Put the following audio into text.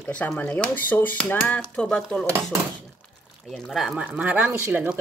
Kasama na yung sauce na 2 bottle of sauce. Ayan, marami sila, no?